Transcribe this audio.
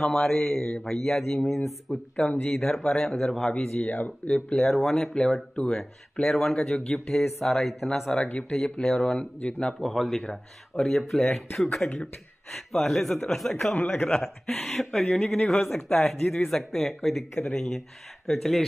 हमारे भैया जी मीन्स उत्तम जी इधर पर हैं, उधर भाभी जी है। अब ये प्लेयर 1 है, प्लेयर 2 है। प्लेयर 1 का जो गिफ्ट है सारा, इतना सारा गिफ्ट है, ये प्लेयर 1 जो इतना आपको हॉल दिख रहा है, और ये प्लेयर 2 का गिफ्ट है, पहले से थोड़ा सा कम लग रहा है, पर यूनिक यूनिक हो सकता है, जीत भी सकते हैं, कोई दिक्कत नहीं है। तो चलिए।